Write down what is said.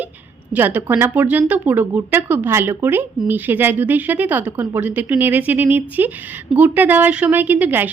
যতক্ষণ না পর্যন্ত পুরো গুড়টা খুব ভালো করে মিশে যায় দুধের সাথে ততক্ষণ পর্যন্ত একটু নেড়ে চেড়ে নিচ্ছি। গুড়টা দেওয়ার সময় কিন্তু গ্যাস